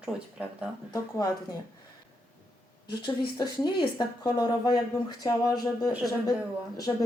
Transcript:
Czuć, prawda? Dokładnie. Rzeczywistość nie jest tak kolorowa, jakbym chciała, żeby była.